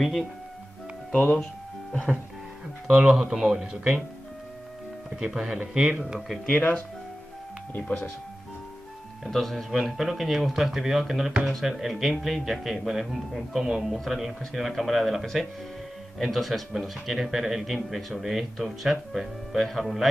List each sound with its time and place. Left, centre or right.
0.0 s speech: centre
1.4 s music: centre
2.9 s speech: centre
5.2 s speech: centre
6.1 s speech: centre
7.7 s speech: left
9.2 s speech: centre